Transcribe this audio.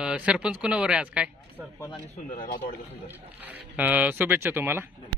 सरपंच कुणावर आहे आज काय? सरपंच आणि सुंदर आहे, राऊतवाडीचा सुंदर. शुभेच्छा तुम्हाला.